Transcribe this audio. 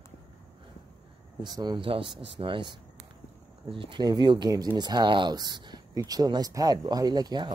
This is someone's house. That's nice. He's playing video games in his house. Big chill, nice pad, bro. How do you like your house?